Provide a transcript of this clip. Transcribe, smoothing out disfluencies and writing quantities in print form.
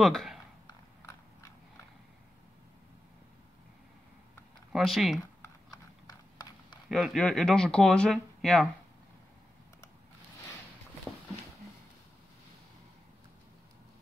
Look. I see. Yeah, those are cool, is it? Yeah.